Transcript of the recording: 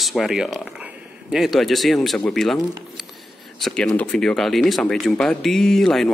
Warrior. Ya itu aja sih yang bisa gue bilang. Sekian untuk video kali ini, sampai jumpa di lain.